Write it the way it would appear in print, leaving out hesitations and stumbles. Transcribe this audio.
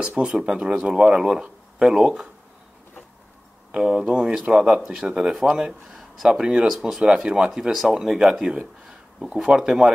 Răspunsuri pentru rezolvarea lor pe loc. Domnul ministru a dat niște telefoane, s-a primit răspunsuri afirmative sau negative. Cu foarte mare